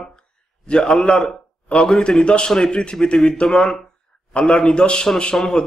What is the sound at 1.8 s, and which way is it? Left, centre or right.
A man's voice, left.